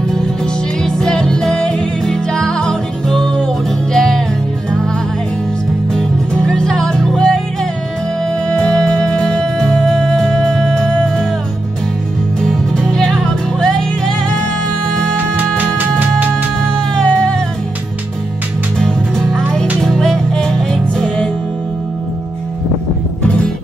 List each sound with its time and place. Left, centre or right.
0.8 s music: centre
5.9 s music: centre
8.5 s music: centre
12.4 s music: centre
15.1 s music: right
16.7 s music: centre
18.8 s music: centre